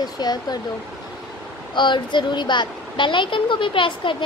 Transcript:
Share कर दो। और ज़रूरी बात, बेल आइकन को भी प्रेस कर दें।